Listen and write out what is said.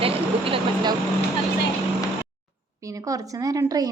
മനസ്സിലാവും. പിന്നെ കുറച്ച് നേരം ട്രെയിൻ.